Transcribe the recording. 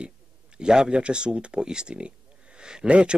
Javljat će sud po istini. Neće.